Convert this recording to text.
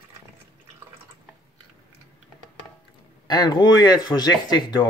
En roer je het voorzichtig door.